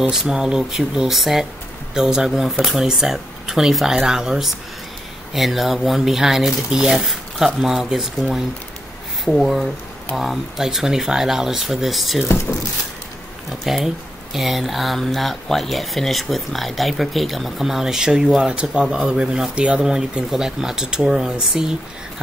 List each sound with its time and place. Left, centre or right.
0.1 s speech: centre
12.3 s speech: left
13.5 s speech: centre